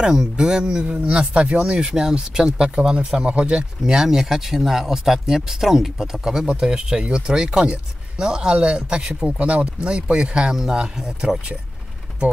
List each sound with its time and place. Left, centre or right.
0.0 s speech: centre